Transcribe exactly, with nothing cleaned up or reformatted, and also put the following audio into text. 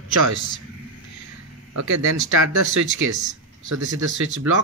choice. Okay, then start the switch case. So this is the switch block.